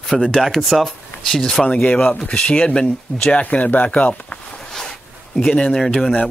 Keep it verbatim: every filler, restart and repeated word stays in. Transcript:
for the deck and stuff. She just finally gave up because she had been jacking it back up, getting in there and doing that.